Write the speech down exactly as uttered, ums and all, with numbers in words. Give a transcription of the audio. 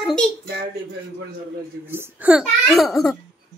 Direct Fevicol ଧରିକି ଯିବିନି।